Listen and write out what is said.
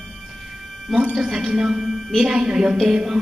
もっと先の未来の予定も。